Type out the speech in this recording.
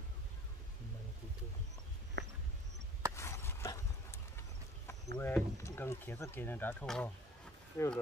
Gần kia cái kia nó đã thua.